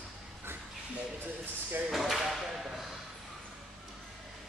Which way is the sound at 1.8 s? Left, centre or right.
Centre.